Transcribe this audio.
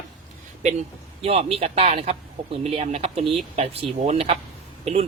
เป็นยี่ห้อมิกาต้านะครับ60,000มิลลิแอมนะครับ ตัวนี้ 84 โวลต์นะครับ เป็นรุ่น